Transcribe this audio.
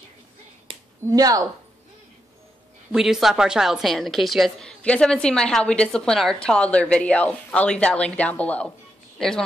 No. We do slap our child's hand. In case you guys, if you guys haven't seen my How We Discipline Our Toddler video, I'll leave that link down below. There's one.